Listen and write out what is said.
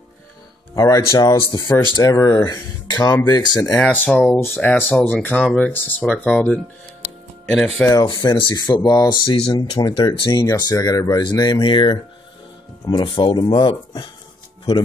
All right, y'all. It's the first ever convicts and assholes, assholes and convicts. That's what I called it. NFL fantasy football season 2013. Y'all see I got everybody's name here. I'm going to fold them up, put them